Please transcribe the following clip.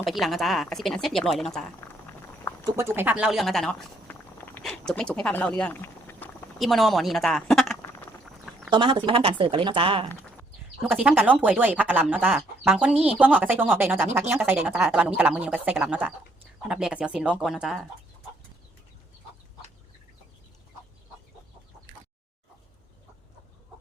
ไปทีหลังเนาะจ้าก็สิเป็นอันเสร็จเรียบร้อยเลยเนาะจ้า จุกบ่จุกให้ภาพมันเล่าเรื่องเนาะจ้าเนาะ จุกไม่จุกให้ภาพมันเล่าเรื่อง อีโมโนหมอนี่เนาะจ้า ต่อมาเราก็สิมาทำการเสิร์ฟกันเลยเนาะจ้า หนูก็สิทำการรองถ้วยด้วยผักกะหล่ำเนาะจ้าบางคนมีถั่วงอกก็ใส่ถั่วงอกได้เนาะจ้ามีผักอิหยังก็ใส่ได้เนาะจ้าแต่ว่าหนูมีกะหล่ำมื้อนี้หนูก็ใส่กะหล่ำเนาะจ้าอันดับแรกก็สิเอาเส้นรองก่อนเนาะจ้า